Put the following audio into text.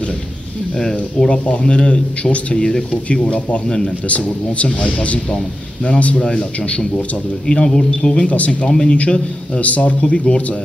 Օրապահները 4 թե 3 հոգի օրապահներն են տեսել, որ ոնց են Հայկազին տանում։ Նրանց վրա էլ է ճնշում գործադրվել։ Իրան որ թողենք, ասենք ամեն ինչը սարքովի գործ է։